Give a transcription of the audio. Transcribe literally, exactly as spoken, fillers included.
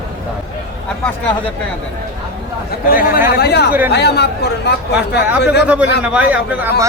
আর পাঁচটা হাজার টাকা দেন। ভাইয়া, ভাইয়া মাফ করেন, মাফ করেন। পাঁচটা, আপনি কথা বলেন না ভাই, আপনি।